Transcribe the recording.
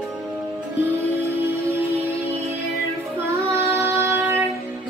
Near, far.